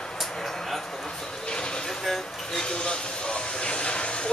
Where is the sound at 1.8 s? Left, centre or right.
Centre.